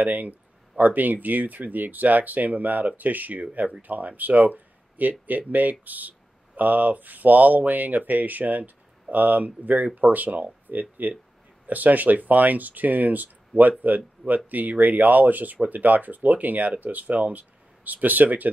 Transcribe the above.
Are being viewed through the exact same amount of tissue every time. So it makes following a patient very personal. It essentially fines tunes what the radiologist, what the doctor's looking at those films specific to